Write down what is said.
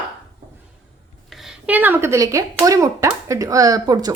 ഇനി നമുക്കിതിലേക്ക് ഒരു മുട്ട പൊടിച്ചു.